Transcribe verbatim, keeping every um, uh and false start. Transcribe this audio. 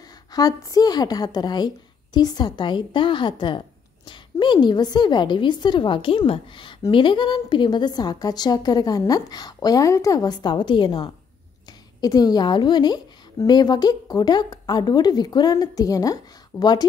හත්සිය හැට හතරයි තිස් හතයි දාහත. මේ නිවසේ වැඩි විස්තර වගේම මිල ගණන් පිළිබඳ සාකච්ඡා කරගන්නත් ඔයාලට අවස්ථාව තියෙනවා. ඉතින් යාළුවනේ, මේ වගේ ගොඩක් අඩුවට විකුණන්න තියෙන වටිනා